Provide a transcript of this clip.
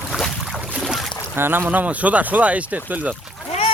হ্যাঁ, নামো নামো, সোজা সোজা স্টেপ চলে যাও।